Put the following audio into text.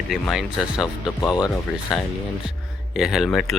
It reminds us of the power of resilience. A helmet.